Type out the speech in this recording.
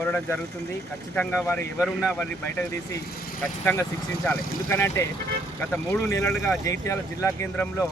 కోరడం జరుగుతుంది. ఖచ్చితంగా వారు ఎవరున్నా వారిని బయటకు తీసి ఖచ్చితంగా శిక్షించాలి. ఎందుకనంటే గత 3 నెలలుగా జగిత్యాల జిల్లా కేంద్రంలో.